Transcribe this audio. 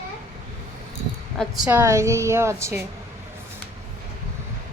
আচ্ছা, এই যে ইয়ে আছে।